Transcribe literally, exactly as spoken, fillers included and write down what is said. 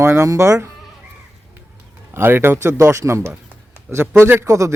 নয় নাম্বার, আর এটা হচ্ছে দশ নাম্বার। আচ্ছা, প্রজেক্ট কত?